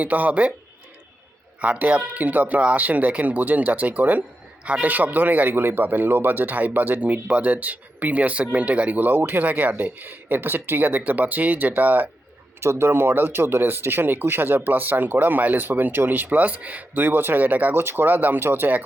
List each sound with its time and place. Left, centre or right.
0.0 s speech: right
1.6 s speech: right
12.5 s speech: right
17.7 s speech: right